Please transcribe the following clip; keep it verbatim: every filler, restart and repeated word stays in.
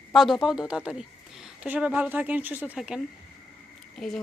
পাও দাও, পাও দাও তাড়াতাড়ি। তো সবাই ভালো থাকেন, সুস্থ থাকেন। এই যে।